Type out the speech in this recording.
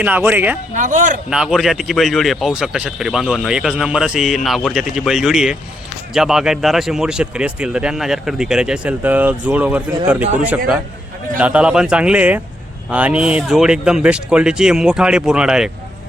नागोर आहे का? नागोर. नागोर जातीची बैलजोडी आहे. पाहू शकता शेतकरी बांधवांनो, एकच नंबर अशी नागोर जातीची बैलजोडी आहे. ज्या बागायतदार असे मोठे शेतकरी असतील तर त्यांना जर खरेदी करायची असेल तर जोड वगैरे तुम्ही खरेदी करू शकता. दाताला पण चांगले आहे आणि जोड एकदम बेस्ट क्वालिटीची आहे, मोठाडे पूर्ण डायरेक्ट.